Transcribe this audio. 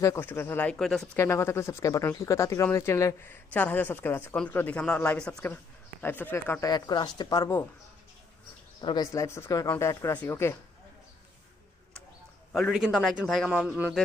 কষ্ট করে লাইক করে দাও, সাবস্ক্রাইব না করে থাকলে subscribe button click করে, তাতে করে আমাদের চ্যানেলে 4000 সাবস্ক্রাইবার আছে কমপ্লিট করে দেখি আমরা লাইভে সাবস্ক্রাইব কাউন্টটা অ্যাড করে আসতে পারবো। তারপর guys, live subscriber কাউন্টটা অ্যাড করে আসি। ওকে, অলরেডি কিন্তু আমরা একজন ভাই আমাদের।